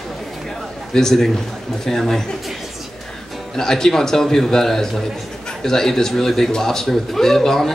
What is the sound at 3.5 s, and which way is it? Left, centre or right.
A man's voice, centre.